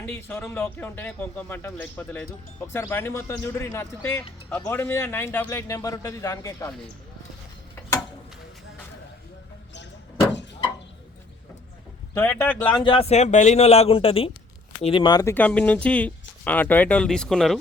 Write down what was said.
బండి షోరూంలో ఓకే ఉంటేనే కొనుక్కోమంటాం, లేకపోతే లేదు. ఒకసారి బండి మొత్తం చూడుర్రి, నచ్చితే ఆ బోర్డు మీద 988 నెంబర్ ఉంటుంది, దానికే కాల్ చేయండి. Toyota Glanza same Baleno లాగా ఉంటుంది. ఇది మారుతి కంపెనీ నుంచి టొయోటాలు తీసుకున్నారు.